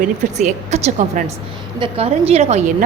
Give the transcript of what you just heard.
Benefits எக்கச்சக்கம் friends. இந்த கருஞ்சீரகம் என்ன